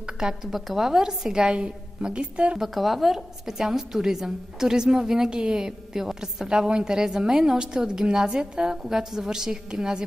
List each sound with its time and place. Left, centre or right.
0.0 s a woman's voice: centre
2.6 s a woman's voice: centre